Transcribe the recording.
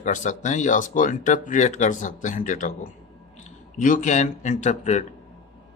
कर सकते हैं या उसको इंटरप्रेट कर सकते हैं डेटा को। You can interpret.